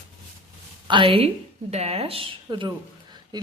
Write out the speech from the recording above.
I dash ರು.